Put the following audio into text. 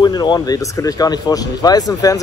In den Ohren weh, das könnt ihr euch gar nicht vorstellen. Ich weiß, im Fernsehen